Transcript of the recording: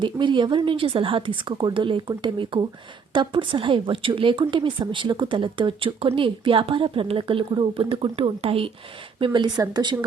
మీరు ఎవరి నుంచి సలహా తీసుకోకూడదు, లేకుంటే మీకు తప్పుడు సలహా ఇవ్వచ్చు, లేకుంటే మీ సమస్యలకు తలెత్తవచ్చు. కొన్ని వ్యాపార ప్రణాళికలు కూడా ఊపందుకుంటూ ఉంటాయి. మిమ్మల్ని సంతోషంగా.